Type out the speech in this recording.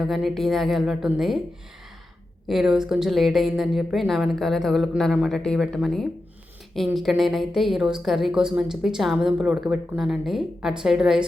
కానీ టీ తాగే అలవాటు ఉంది. ఈరోజు కొంచెం లేట్ అయిందని చెప్పి నా వెనకాల తగులుకున్నారన్నమాట టీ పెట్టమని. ఇంక ఇక్కడ నేనైతే ఈరోజు కర్రీ కోసం అని చెప్పి చామదుంపలు ఉడకబెట్టుకున్నానండి. అటు సైడ్ రైస్.